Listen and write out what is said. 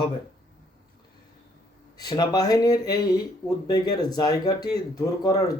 হবে। সেনাবাহিনীর এই উদ্বেগের জায়গাটি দূর করার।